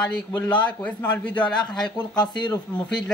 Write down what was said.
التعليق وال like، واسمعوا الفيديو الآخر حيكون قصير ومفيد.